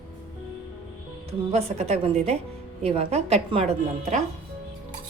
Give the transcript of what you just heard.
ತುಂಬ ಸಖತ್ತಾಗಿ ಬಂದಿದೆ. ಇವಾಗ ಕಟ್ ಮಾಡಿದ ನಂತರ.